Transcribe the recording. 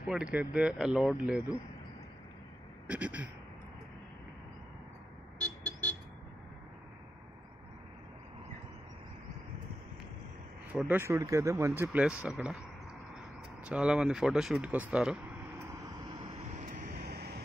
వాడికైతే allowed లేదు. ఫోటోషూట్కి అయితే మంచి ప్లేస్. అక్కడ చాలామంది ఫోటోషూట్కి వస్తారు.